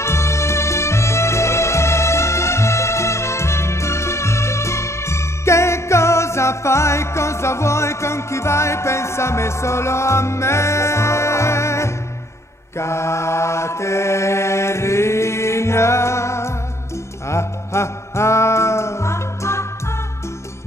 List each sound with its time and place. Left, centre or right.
0.0 s music: left
12.7 s mantra: left
17.3 s music: left